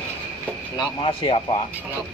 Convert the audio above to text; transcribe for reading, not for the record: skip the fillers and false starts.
No. Masih apa? No.